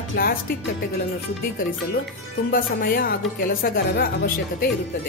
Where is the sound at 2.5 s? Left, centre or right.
Left.